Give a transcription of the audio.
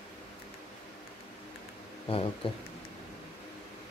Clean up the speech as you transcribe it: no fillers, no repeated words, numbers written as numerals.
Rồi ok.